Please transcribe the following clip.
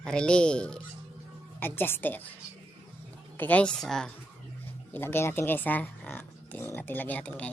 Relay adjuster. Okay guys, ilagay natin guys ha. Natin ilagay natin guys.